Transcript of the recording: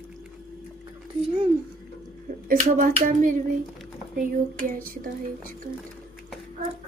Güzel mi? Sabahtan beri yok gerçi, daha iyi çıkardı.